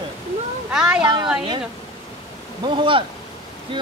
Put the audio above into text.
No. Ah, ya me imagino. Vamos a jugar.